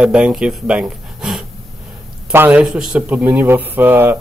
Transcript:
Bank if bank. Това нещо ще се подмени в